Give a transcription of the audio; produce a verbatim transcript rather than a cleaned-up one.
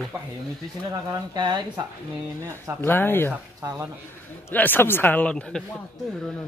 Wah, ya di sini rakaran kayak iki sak mene sap Lah, iya. Sap salon. Enggak sap salon. Waduh, rono.